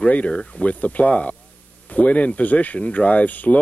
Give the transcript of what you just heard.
Grader with the plow. When in position, drive slowly.